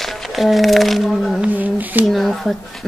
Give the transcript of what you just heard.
Sì, non ho fatto.